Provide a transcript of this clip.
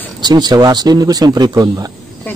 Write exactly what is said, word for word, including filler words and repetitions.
Sing Jawa asli niku sing pripun, Pak?